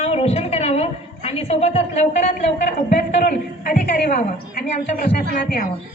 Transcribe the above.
नाव रोशन करावं आणि सोबतच लवकरात लवकर अभ्यास करून अधिकारी व्हावं आणि आमच्या प्रशासनात यावं.